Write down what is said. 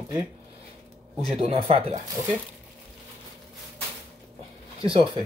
Ou jete w nan fatra, ok? Se sa w fè.